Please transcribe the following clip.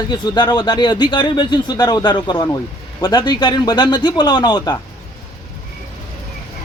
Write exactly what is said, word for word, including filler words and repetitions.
કે સુધારો વધારે અધિકારીઓ બેસીને સુધારો વધારો કરવાનો હોય, પદાધિકારીને બધા નથી બોલાવવાના હોતા.